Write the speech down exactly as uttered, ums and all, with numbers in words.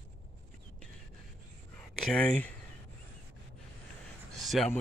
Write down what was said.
Okay. See how much.